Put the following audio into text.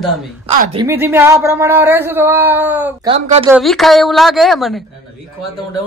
આ ધીમે ધીમે આ પ્રમાણે રહેશે તો આ કામકાજ વિખાય એવું લાગે મને. વિખવા તો.